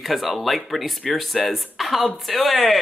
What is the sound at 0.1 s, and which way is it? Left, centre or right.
Speech, centre.